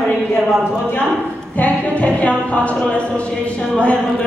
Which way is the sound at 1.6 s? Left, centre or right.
Left.